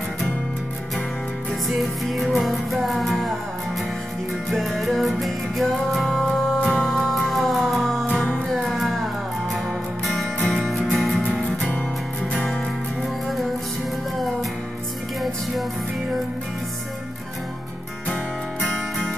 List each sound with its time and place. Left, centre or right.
1.7 s music: centre
4.5 s music: centre
6.0 s music: centre
7.1 s music: centre
8.1 s music: left
8.5 s music: centre
10.1 s music: centre
11.0 s music: centre
11.2 s music: left
18.7 s music: centre